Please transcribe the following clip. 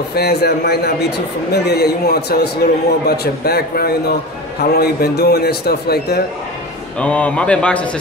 Fans that might not be too familiar yet, you want to tell us a little more about your background, you know, how long you've been doing this, stuff like that? I've been boxing since